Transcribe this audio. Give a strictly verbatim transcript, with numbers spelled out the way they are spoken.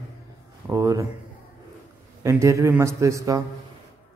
और इंटीरियर भी मस्त है इसका।